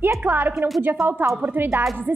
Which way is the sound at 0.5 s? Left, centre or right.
Centre.